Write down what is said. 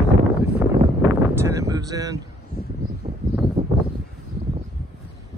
Before the tenant moves in.